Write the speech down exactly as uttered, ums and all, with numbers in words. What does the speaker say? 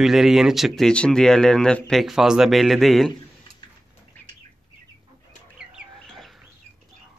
Tüyleri yeni çıktığı için diğerlerinde pek fazla belli değil.